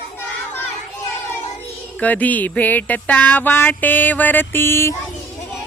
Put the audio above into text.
कधी भेटता वाटेवरती.